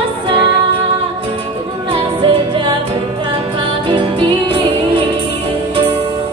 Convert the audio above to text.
Ku mulai sedar betapa mimpi.